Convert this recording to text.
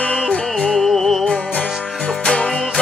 Fools.